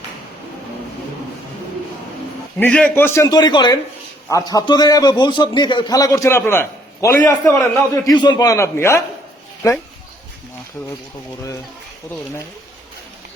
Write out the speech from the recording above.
নিজে কোশ্চেন তৈরি করেন আর ছাত্রদের ভবিষ্যৎ নিয়ে খেলা করছেন আপনারা। কলেজে আসতে পারেন না, অথচ টিউশন পড়ান আপনি। হ্যাঁ, নাই। কত করে, কত করে নেয়?